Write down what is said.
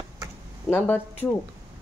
Number 2.